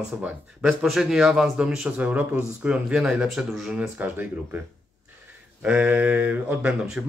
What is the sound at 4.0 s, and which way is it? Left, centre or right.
Speech, right.